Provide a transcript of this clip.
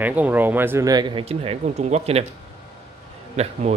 Hãng con Romazone, cái hãng chính hãng của Trung Quốc cho anh em. Nè, 10.